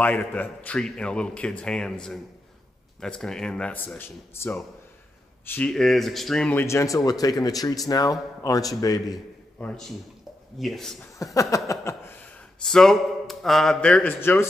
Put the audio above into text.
Bite at the treat in a little kid's hands, and that's going to end that session. So she is extremely gentle with taking the treats now. Aren't you, baby? Aren't you? Yes. So there is Josie.